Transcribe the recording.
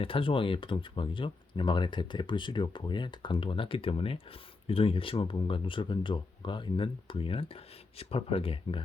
탄소강의 부동층박이죠. 마그네타이트 Fe3O4의 강도가 낮기 때문에 유동이 격심한 부분과 누설 건조가 있는 부위는 18, 8개, 그러니까.